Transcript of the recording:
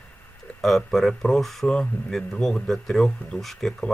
Перепрошую, від 2 до 3 дужки.